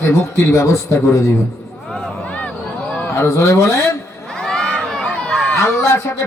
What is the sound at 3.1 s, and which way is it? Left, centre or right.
Speech, left.